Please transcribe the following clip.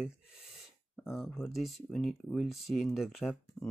For this we will see in the graph.